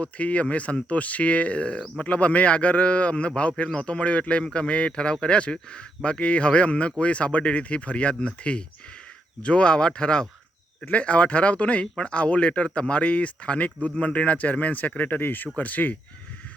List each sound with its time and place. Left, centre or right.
0.0 s speech: left